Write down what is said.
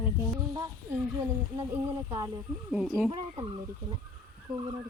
എന്താ ഇഞ്ചി വന്ന് ഇങ്ങനെ കാല് ഇവിടെ നിന്നിരിക്കുന്നത് കൂവിനോട്.